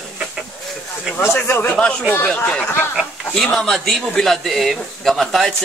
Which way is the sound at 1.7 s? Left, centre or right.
Centre.